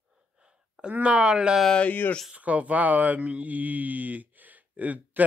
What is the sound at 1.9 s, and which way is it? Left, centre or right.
Speech, left.